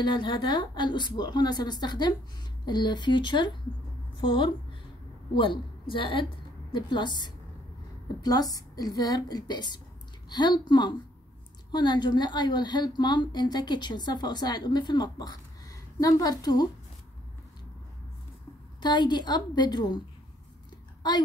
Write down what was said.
خلال هذا الأسبوع. هنا سنستخدم ال future form will زائد ال plus ال verb ال base. Help mom، هنا الجملة I will help mom in the kitchen، سوف أساعد أمي في المطبخ. Number 2، tidy up bedroom. I